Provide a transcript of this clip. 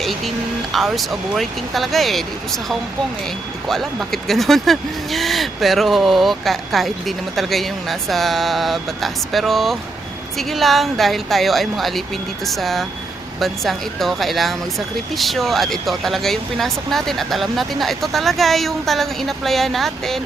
18 hours of working talaga eh, dito sa Hong Kong eh. Hindi ko alam bakit ganun. Pero kahit di naman talaga yung nasa batas. Pero sige lang, dahil tayo ay mga alipin dito sa bansang ito, kailangan magsakripisyo at ito talaga yung pinasok natin at alam natin na ito talaga yung talagang inaplyan natin.